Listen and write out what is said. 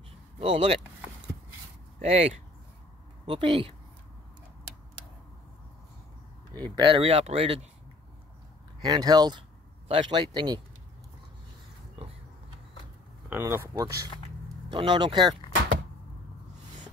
Oh, look it. Hey. Whoopee. A battery operated handheld flashlight thingy. Oh, I don't know if it works. Don't know, don't care.